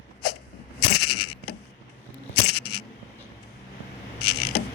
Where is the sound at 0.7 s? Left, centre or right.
Left.